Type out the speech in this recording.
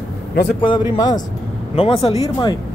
No se puede abrir más. No va a salir, Mike.